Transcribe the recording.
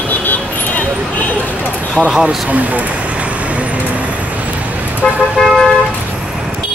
Har Har Shambhu.